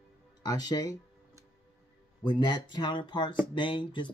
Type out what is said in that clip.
Ashe. When that counterpart's name just